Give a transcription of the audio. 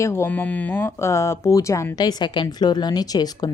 హోమము పూజ అంతా ఈ సెకండ్ ఫ్లోర్లోనే చేసుకున్నాం.